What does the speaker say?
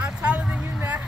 I'm taller than you now.